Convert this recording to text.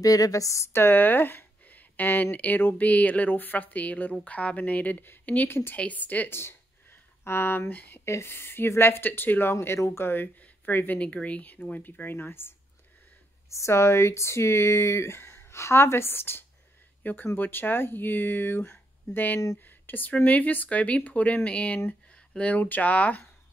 Bit of a stir and it'll be a little frothy, a little carbonated, and you can taste it. If you've left it too long, it'll go very vinegary and it won't be very nice. So to harvest your kombucha, you then just remove your SCOBY, put them in a little jar.